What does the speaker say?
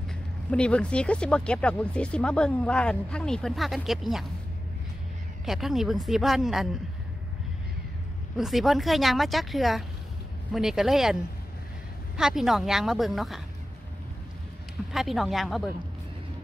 มื้อนี้วึงสีคือสิบ่เก็บดอก วึงสีสิมาเบิ่งว่าทางนี้เพิ่นพากันเก็บอีหยัง แถบทางนี้วึงสีบ่ทันเคยย่างมาจักเทื่อ มื้อนี้ก็เลยพาพี่น้องย่างมาเบิ่งเนาะค่ะ พาพี่น้องย่างมาเบิ่ง